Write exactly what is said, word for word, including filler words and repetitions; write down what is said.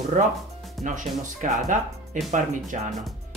Burro, noce moscata e parmigiano.